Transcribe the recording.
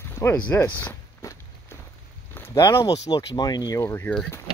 What is this? That almost looks miney over here.